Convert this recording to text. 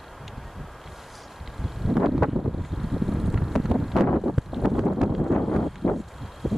(no speech)